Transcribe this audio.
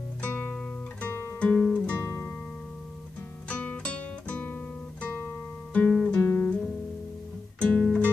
(no speech)